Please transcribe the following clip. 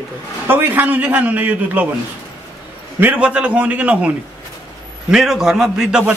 तपाईँ खानुहुन्छ खानुहुन्न यो दुध? ल भन्नुहोस्, मेरो बच्चालाई खुवाउने कि नखुवाउने? मेरो घरमा वृद्ध बच्चा।